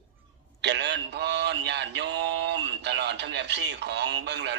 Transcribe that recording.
เจริญพรญาติโยม ตลอดทั้ง FC ของเบิ่งแล้ว